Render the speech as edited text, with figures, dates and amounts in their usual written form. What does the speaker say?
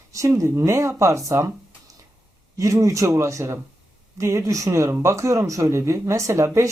Şimdi ne yaparsam 23'e ulaşırım diye düşünüyorum. Bakıyorum şöyle bir. Mesela 5